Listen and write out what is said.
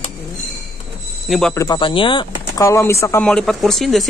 Ini buat pelipatannya. Kalau misalkan mau lipat kursi di